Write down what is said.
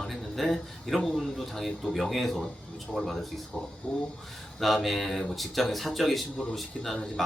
했는데 이런 부분도 당연히 또 명예훼손 처벌받을 수 있을 것 같고, 그다음에 뭐 직장의 사적인 심부름을 시킨다든지.